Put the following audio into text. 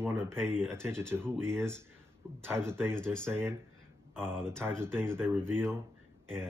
Want to pay attention to who is, types of things they're saying, the types of things that they reveal, and